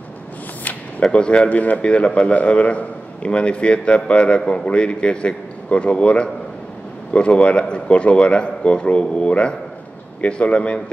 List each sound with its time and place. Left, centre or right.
1.1 s a man's voice: left